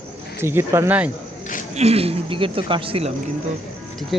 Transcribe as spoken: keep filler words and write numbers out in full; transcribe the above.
Ticket পান নাই? Ticket তো কাটছিলাম কিন্তু। টিকিট।